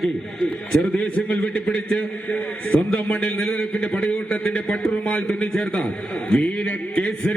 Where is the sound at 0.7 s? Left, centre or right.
Left.